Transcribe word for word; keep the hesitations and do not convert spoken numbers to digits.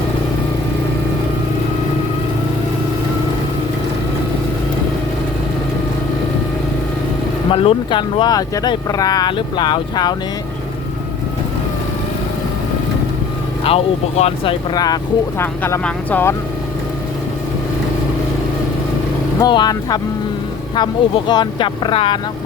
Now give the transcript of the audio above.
มาลุ้นกันว่าจะได้ปลาหรือเปล่าเช้านี้ เอาอุปกรณ์ใส่ปลาคุถังกะละมังซ้อน เมื่อวานทำทำอุปกรณ์จับปลานะ